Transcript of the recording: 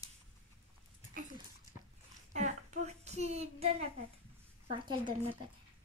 Ah si. Alors, pour qui donne la patte. Enfin, qu'elle donne la patte.